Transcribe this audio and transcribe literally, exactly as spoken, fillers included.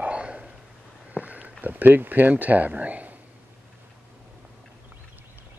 The Pigpen Tavern.